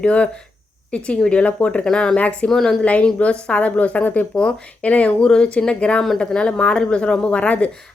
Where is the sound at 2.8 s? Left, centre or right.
Left.